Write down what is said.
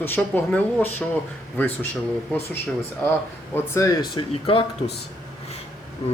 Що погнило, що висушило, посушилось. А оце ось і кактус.